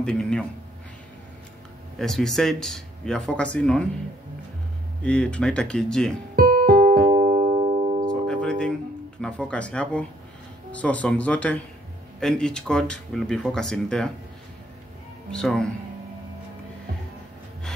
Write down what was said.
New. As we said, we are focusing on hii tunaita key G. So everything tuna focus hapo. So song zote and each chord will be focusing there. So.